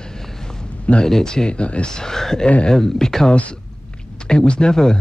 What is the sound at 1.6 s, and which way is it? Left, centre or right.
Speech, left.